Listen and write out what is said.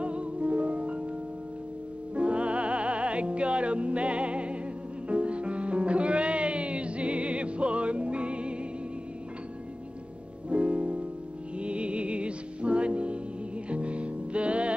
I got a man crazy for me. He's funny.